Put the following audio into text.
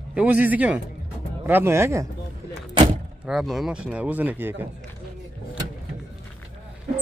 O'zingiznikimi? Родной aka? Родной mashina, o'ziniki ekan.